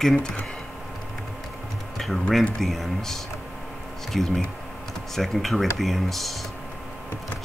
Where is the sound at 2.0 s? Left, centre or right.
Centre.